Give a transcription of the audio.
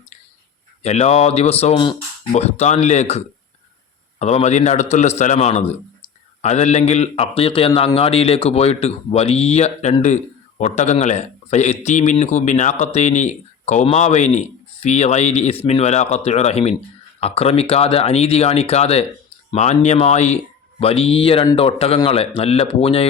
എല്ലാ ദിവസവും ബുഹ്താനിലേക്ക്, അഥവാ മദീനയുടെ അടുത്തുള്ള സ്ഥലമാണത്, അതല്ലെങ്കിൽ അഖീഖ് എന്ന അങ്ങാടിയിലേക്ക് പോയിട്ട് വലിയ രണ്ട് ഒട്ടകങ്ങളെ, ഫയഅത്തി മിൻഹു ബിനാഖത്തൈനി കൗമാവൈനി ഫീ ഗൈരി ഇസ്മിൻ വലാ ഖത്ഇ റഹിമിൻ, ആക്രമിക്കാതെ അനീതി കാണിക്കാതെ മാന്യമായി വലിയ രണ്ട് ഒട്ടകങ്ങളെ നല്ല പൂഞ്ഞ.